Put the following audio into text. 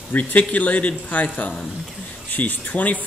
Reticulated python. Okay. She's 24.